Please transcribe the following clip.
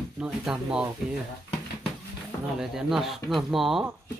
Nó ít tạm mò kia. Nó lấy tiền nó mò.